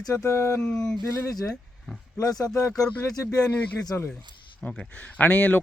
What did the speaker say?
तर दिलेलीच आहे, प्लस आता करटुल्याची बियाणे विक्री चालू आहे. ओके, आणि.